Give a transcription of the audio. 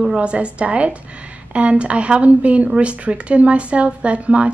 Rozess diet, and I haven't been restricting myself that much.